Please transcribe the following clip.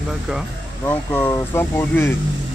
D'accord. Donc c'est un produit.